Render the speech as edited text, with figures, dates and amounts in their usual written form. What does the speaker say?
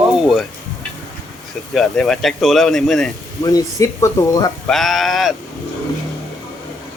สุดยอดเลยว่าจักตัวแล้วนี่มื้อนี้ มื้อนี้ 10 กว่าตัวครับ ป้าด